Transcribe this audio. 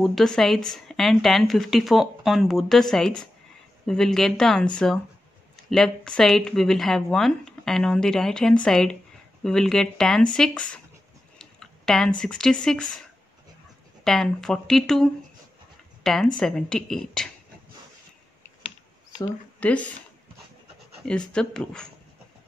Both the sides and tan 54 on both the sides, we will get the answer. Left side we will have 1 and on the right hand side we will get tan 6, tan 66, tan 42, tan 78. So this is the proof.